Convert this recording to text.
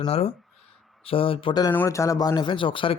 So పొట్టేలు కూడా చాలా బాగున్నాయి ఫ్రెండ్స్. ఒకసారి.